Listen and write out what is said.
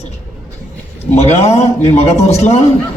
ಮಗ, ನಿನ್ ಮಗ ತೋರಿಸ್ಲಾ?